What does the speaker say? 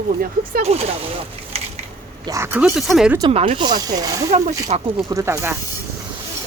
보면 흙 싸고더라고요. 야, 그것도 참 애로 좀 많을 것 같아요. 흙 한 번씩 바꾸고 그러다가.